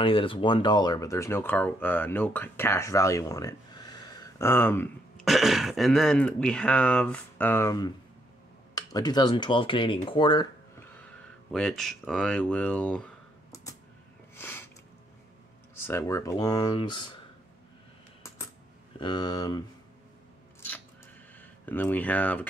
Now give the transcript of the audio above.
That it's $1, but there's no cash value on it. And then we have a 2012 Canadian quarter, which I will set where it belongs. And then we have a